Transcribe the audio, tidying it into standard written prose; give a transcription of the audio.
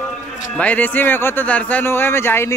भाई ऋषि मेरे को तो दर्शन हो गए, मैं जा ही नहीं।